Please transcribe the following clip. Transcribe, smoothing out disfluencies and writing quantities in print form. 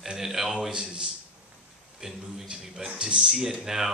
And it always has been moving to me, but to see it now.